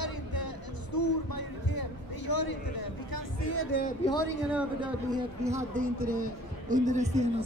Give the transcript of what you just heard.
Inte en stor majoritet. Det gör inte det. Vi kan se det. Vi har ingen överdödlighet. Vi hade inte det under det senaste.